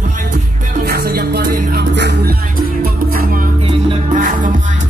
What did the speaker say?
Pero masaya pa rin ang kulay. Pag kumain, nagkakamay.